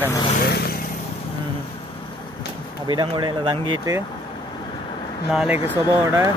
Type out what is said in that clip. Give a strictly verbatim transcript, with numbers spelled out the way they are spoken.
எனக்கு. அப்போ இடங்கூடையில் தங்கிட்டு நாளைக்கு சொபோட.